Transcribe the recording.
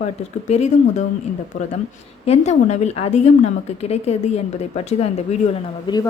பெரிதும் உதவும் இந்த புரதம் எந்த உணவில் அதிகம் நமக்கு கிடைக்கிறது என்பதை பற்றி தான் இந்த வீடியோவில் நம்ம விரிவாக.